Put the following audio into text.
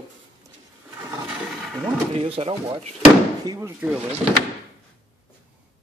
In one of the videos that I watched, he was drilling.